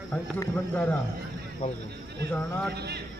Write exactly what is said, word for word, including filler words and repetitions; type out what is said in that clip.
Ankit Banjara Ujana.